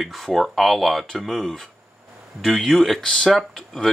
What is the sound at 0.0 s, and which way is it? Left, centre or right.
Speech, centre.